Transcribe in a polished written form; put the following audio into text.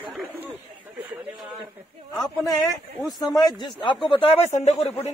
आपने उस समय जिस आपको बताया भाई संडे को रिपोर्टिंग।